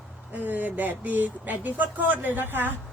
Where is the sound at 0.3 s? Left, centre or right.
Right.